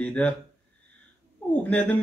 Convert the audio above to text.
اللي دار. وبنادم.